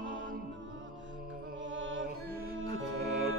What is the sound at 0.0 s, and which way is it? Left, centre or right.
Music, right.